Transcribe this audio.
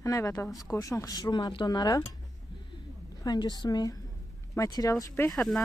Анай водолазкошон хушрӯ, мардонара, 50 суми. Материалаш беҳад.